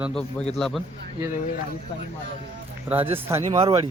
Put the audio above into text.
तो बघितला आपण. ये देखो, ये राजस्थानी मारवाड़ी. राजस्थानी मारवाडी.